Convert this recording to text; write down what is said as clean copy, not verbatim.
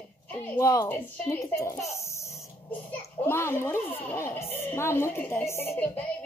Whoa, look at this. Mom, what is this? Mom, look at this.